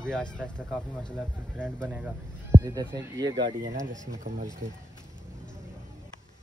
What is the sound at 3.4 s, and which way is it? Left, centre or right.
Speech, right.